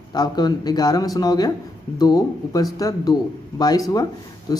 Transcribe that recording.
तो आपका 11 में से 9 गया 2, ऊपर से 2, 22 हुआ। तो।